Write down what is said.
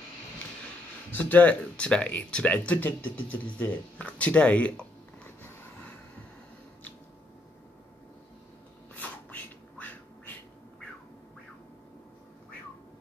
So today.